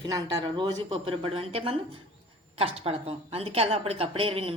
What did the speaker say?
అంటారు. రోజు పప్పు రుబ్బడం అంటే మనం కష్టపడతాం. అందుకే అలా అప్పటికప్పుడే 20.